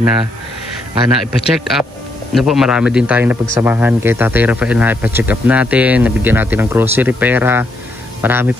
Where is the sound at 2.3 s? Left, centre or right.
Centre.